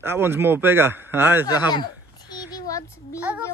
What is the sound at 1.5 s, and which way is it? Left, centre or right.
Speech, centre.